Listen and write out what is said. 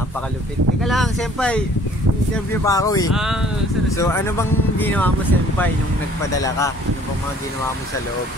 Napakalupit. Teka lang, Senpai. Interview pa ako eh. Sir. So, ano bang ginawa mo, Senpai, nung nagpadala ka? Ano bang mga ginawa mo sa loob?